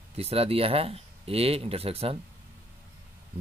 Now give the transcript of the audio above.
तीसरा दिया है ए इंटरसेक्शन।